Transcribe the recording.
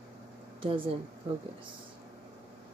Doesn't focus.